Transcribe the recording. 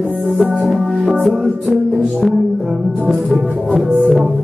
Sollte nicht ein anderer Dick putzen.